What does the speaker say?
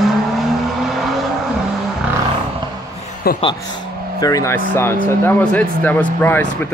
Very nice sound. So that was it. That was Bryce with the